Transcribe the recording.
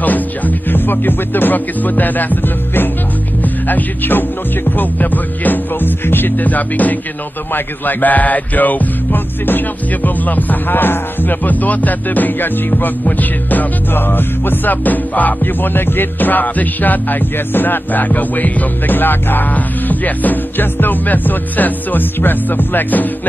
Jock. Fucking with the ruckus, put that ass in the fiend lock. As you choke, note your quote, never get votes. Shit that I be kicking on the mic is like mad dope. Punks and chumps, give them lumps and bumps. Never thought that the B.I.G. Ruck when shit dumps up. What's up, Bob? You wanna get dropped a shot? I guess not. Back away from the Glock. Yes, just don't mess or test or stress or flex.